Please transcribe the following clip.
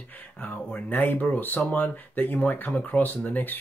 or a neighbor or someone that you might come across in the next